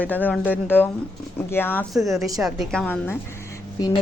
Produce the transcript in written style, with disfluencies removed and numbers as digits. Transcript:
ഇതുകൊണ്ട് എന്തോ ഗ്യാസ് കയറി ഛർദ്ദിക്കാൻ വന്ന്. പിന്നെ.